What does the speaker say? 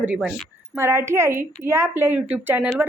Everyone, Marathi आई या आपल्या YouTube चॅनलवर.